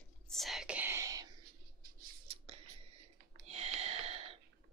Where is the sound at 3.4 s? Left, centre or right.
Right.